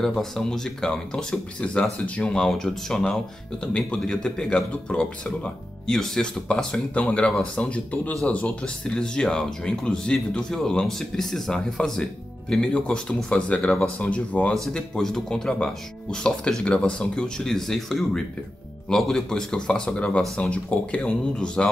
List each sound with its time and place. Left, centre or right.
0.2 s speech: centre
1.6 s speech: centre
14.5 s speech: centre